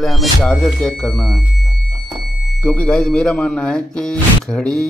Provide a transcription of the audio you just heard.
हमें charger check करना है, क्योंकि गाइस मेरा मानना है कि घड़ी।